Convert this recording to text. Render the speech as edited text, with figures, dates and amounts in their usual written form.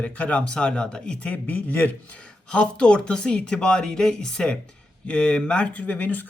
Karamsarlığa da itebilir. Hafta ortası itibariyle ise Merkür ve Venüs